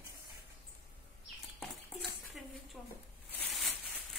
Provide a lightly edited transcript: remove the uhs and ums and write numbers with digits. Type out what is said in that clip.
Is,